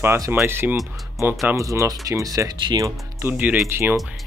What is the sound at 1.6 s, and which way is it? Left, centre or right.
Speech, right.